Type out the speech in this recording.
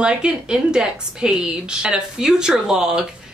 Like an index page and a future log.